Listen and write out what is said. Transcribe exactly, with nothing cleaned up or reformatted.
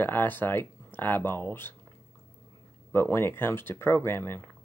Eyesight, eyeballs. But when it comes to programming,